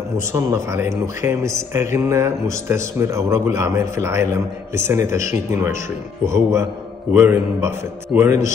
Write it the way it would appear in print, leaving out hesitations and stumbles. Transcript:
مصنف على أنه خامس أغنى مستثمر أو رجل أعمال في العالم لسنة 2022، وهو وارن بافيت. وارن.